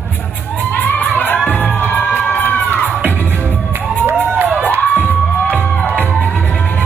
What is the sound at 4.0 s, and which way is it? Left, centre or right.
Crowd, right.